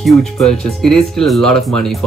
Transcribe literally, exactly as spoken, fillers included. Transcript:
Huge purchase. It is still a lot of money for.